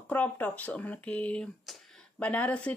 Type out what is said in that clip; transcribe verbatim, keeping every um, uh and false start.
Crop tops, మనకి బనారసి.